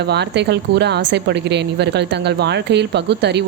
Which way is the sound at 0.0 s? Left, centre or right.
Right.